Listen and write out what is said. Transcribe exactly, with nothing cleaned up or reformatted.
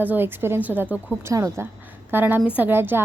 जो एक्सपिरियन्स होता तो खूप छान होता, कारण आम्ही सगळ्यात ज्या.